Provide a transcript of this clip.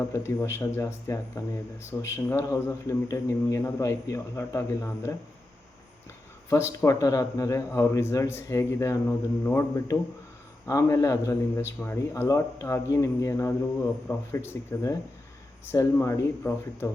ಪ್ರತಿ ವರ್ಷ ಜಾಸ್ತಿ ಆಗ್ತಾನೇ ಇದೆ. So Shringar house of limited ನಿಮ್ಗೇನಾದರೂ IPO allot ಆಗಿಲ್ಲ ಅಂದರೆ, ಫಸ್ಟ್ ಕ್ವಾರ್ಟರ್ ಆದಮೇಲೆ ಅವ್ರ ರಿಸಲ್ಟ್ಸ್ ಹೇಗಿದೆ ಅನ್ನೋದನ್ನು ನೋಡಿಬಿಟ್ಟು ಆಮೇಲೆ ಅದರಲ್ಲಿ ಇನ್ವೆಸ್ಟ್ ಮಾಡಿ. ಅಲಾಟ್ ಆಗಿ ನಿಮಗೆ ಏನಾದರೂ ಪ್ರಾಫಿಟ್ ಸಿಕ್ಕಿದ್ರೆ ಸೆಲ್ ಮಾಡಿ ಪ್ರಾಫಿಟ್ ತಗೊಳ್ಳಿ.